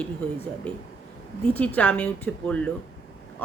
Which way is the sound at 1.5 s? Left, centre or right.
Centre.